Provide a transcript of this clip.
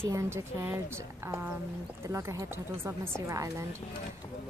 Declared the loggerhead turtles of Masirah Island.